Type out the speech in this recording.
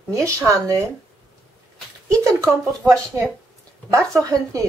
Mieszany. I ten kompot właśnie bardzo chętnie.